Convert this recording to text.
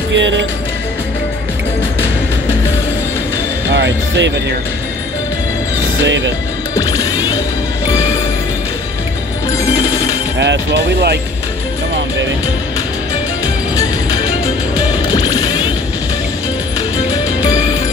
Get it. All right, save it here. Save it. That's what we like. Come on, baby.